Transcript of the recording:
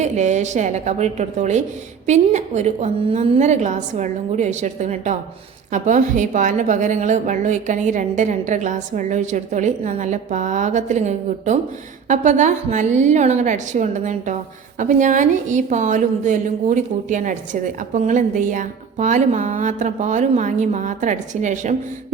ലേശം ഏലക്കാപ്പൊടി ഇട്ടെടുത്തോളി. പിന്നെ ഒരു 1.5 ഗ്ലാസ് വെള്ളം കൂടി ഒഴിച്ചെടുക്കണം കേട്ടോ. അപ്പോൾ ഈ പാലിന് പകരം നിങ്ങൾ വെള്ളം ഒഴിക്കുകയാണെങ്കിൽ 2-2.5 ഗ്ലാസ് വെള്ളം ഒഴിച്ചെടുത്തോളി. നല്ല പാകത്തിൽ നിങ്ങൾക്ക് കിട്ടും. അപ്പോൾ അതാ നല്ലോണം അങ്ങോട്ട് അടിച്ച് കൊണ്ടുവന്നു കേട്ടോ. അപ്പോൾ ഞാൻ ഈ പാലും ഇതും എല്ലാം കൂടി കൂട്ടിയാണ് അടിച്ചത്. അപ്പോൾ നിങ്ങൾ എന്ത് ചെയ്യുക, പാൽ മാത്രം, പാലും വാങ്ങി മാത്രം അടിച്ചതിന് ശേഷം.